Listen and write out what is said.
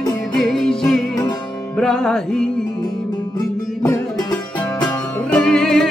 Bêjî Brahîm dîne.